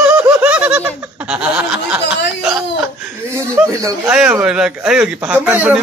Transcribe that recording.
Ayo. Yun yung bilang. Ayaw ba, ayo gipahakan pa.